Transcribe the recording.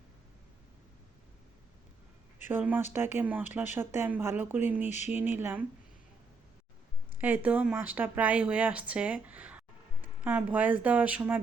শোল মাছটাকে মশলার সাথে আমি ভালো করে মিশিয়ে নিলাম। এই তো মাছটা প্রায় হয়ে আসছে। আর ভয়েস দেওয়ার সময়।